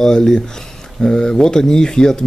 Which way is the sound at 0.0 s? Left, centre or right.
Centre.